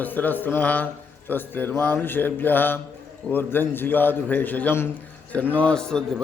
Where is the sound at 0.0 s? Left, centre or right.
Left.